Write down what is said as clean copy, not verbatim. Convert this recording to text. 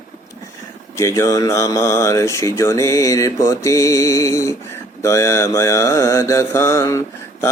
যেজন আমার সৃজনের প্রতি দয়া মায়া দেখান।